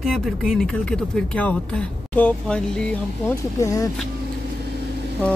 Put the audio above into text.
हैं फिर कहीं निकल के तो फिर क्या होता है। तो फाइनली हम पहुंच चुके हैं।